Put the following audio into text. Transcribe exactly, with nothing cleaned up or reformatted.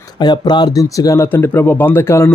అయా ప్రార్థించగా నా తండ్రి ప్రభా బంధకాలను.